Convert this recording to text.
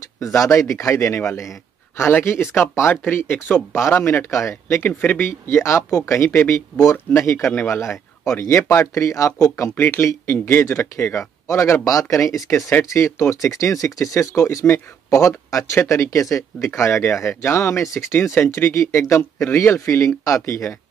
ज़्यादा ही दिखाई देने वाले हैं। हालांकि इसका पार्ट 3 112 मिनट का है, लेकिन फिर भी ये आपको कहीं पे भी बोर नहीं करने वाला है और ये पार्ट 3 आपको कम्प्लीटली इंगेज रखेगा। और अगर बात करें इसके सेट्स की तो 1666 को इसमें बहुत अच्छे तरीके से दिखाया गया है, जहां हमें 16th century की एकदम रियल फीलिंग आती है।